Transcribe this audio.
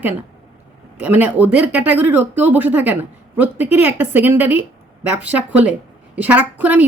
না, মানে ওদের ক্যাটাগরির কেউ বসে থাকে না, প্রত্যেকেরই একটা সেকেন্ডারি ব্যবসা খোলে। সারাক্ষণ আমি।